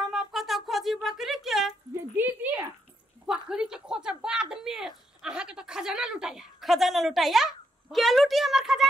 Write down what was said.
हम अब कतऽ खोजी बकरी के? ये दीदी बकरी के खोजे बाद में अहाँ के तो खजाना लुटाया। खजाना लुटाया? के लुटी हमर खजाना?